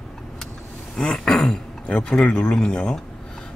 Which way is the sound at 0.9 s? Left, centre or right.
Centre.